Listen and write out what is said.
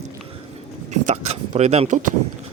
Так, пройдемо тут.